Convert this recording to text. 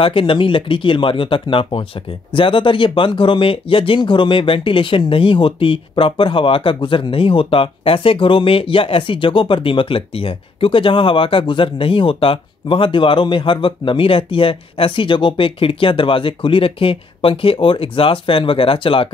ताकि नमी लकड़ी की अलमारियों तक ना पहुंच सके। ज़्यादातर ये बंद घरों में या जिन घरों में वेंटिलेशन नहीं होती, प्रॉपर हवा का गुजर नहीं होता, ऐसे घरों में या ऐसी जगहों पर दीमक लगती है, क्योंकि जहां हवा का गुजर नहीं होता वहां दीवारों में हर वक्त नमी रहती है। ऐसी जगहों पे खिड़कियां दरवाजे खुली रखें, पंखे और एग्जॉस्ट फैन वगैरह चला।